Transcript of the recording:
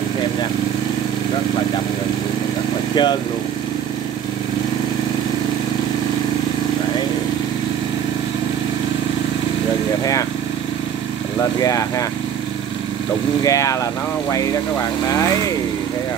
Xem nha, rất là chậm ngừng luôn, rất là trơn luôn. Đấy, ngừng rồi ha, mình lên ga ha, đụng ga là nó quay đó các bạn. Đấy, thấy không?